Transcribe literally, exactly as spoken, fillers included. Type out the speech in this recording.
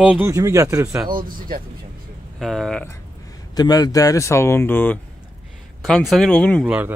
Olduğu kimi gətiribsən. Olduğu gətirmişəm. Hə. Deməli, dəri salondur. Kondisioner olurmu bunlarda?